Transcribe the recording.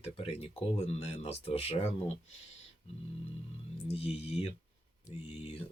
Тепер я ніколи не наздожену її і.